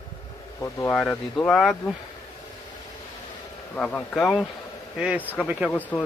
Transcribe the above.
Rodoário ali do lado. Alavancão. Esse câmbio aqui é gostoso.